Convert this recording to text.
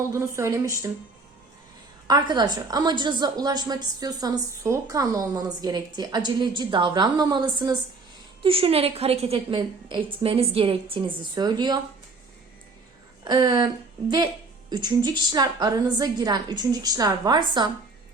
Olduğunu söylemiştim. Arkadaşlar, amacınıza ulaşmak istiyorsanız soğukkanlı olmanız gerektiği, aceleci davranmamalısınız. Düşünerek hareket etmeniz gerektiğinizi söylüyor. Ve üçüncü kişiler, aranıza giren üçüncü kişiler varsa